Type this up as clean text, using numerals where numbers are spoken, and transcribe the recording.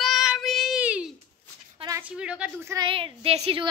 और आज की वीडियो का दूसरा है देसी जुगाड़।